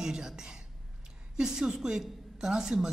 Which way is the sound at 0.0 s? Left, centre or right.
Centre.